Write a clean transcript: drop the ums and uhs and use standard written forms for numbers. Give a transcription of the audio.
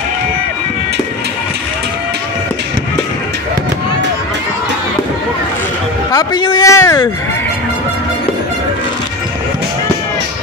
Happy New Year!